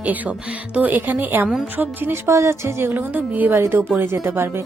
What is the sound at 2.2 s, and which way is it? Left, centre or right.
Speech, right.